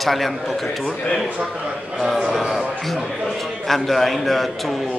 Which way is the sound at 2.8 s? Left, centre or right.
Centre.